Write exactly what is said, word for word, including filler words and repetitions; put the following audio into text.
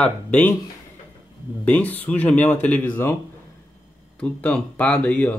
Tá bem, bem suja mesmo a televisão. Tudo tampado aí, ó.